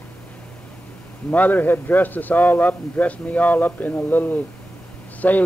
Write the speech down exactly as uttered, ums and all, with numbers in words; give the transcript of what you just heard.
Mother had dressed us all up and dressed me all up in a little sailor.